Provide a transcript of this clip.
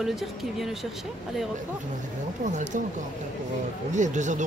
Le dire qu'il vient le chercher à l'aéroport. On arrive à l'aéroport, on a le temps encore pour lui, il y a 2 heures de.